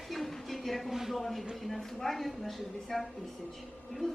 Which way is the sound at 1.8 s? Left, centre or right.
Centre.